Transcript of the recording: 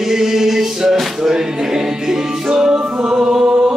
神对你的祝福。